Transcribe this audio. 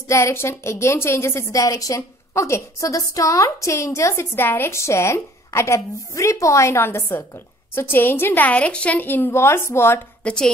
Direction, again changes its direction. Okay, so the stone changes its direction at every point on the circle. So change in direction involves what? The change